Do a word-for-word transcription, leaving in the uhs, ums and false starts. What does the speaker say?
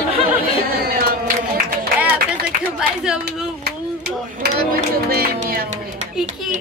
É a pessoa que eu mais amo no mundo. Muito bem, minha filha. E que